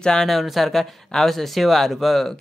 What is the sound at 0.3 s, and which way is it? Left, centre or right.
Speech, centre.